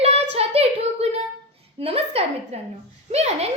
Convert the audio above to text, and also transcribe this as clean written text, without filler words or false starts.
छाती ठोकून. नमस्कार मित्रांनो, मी अनन्या.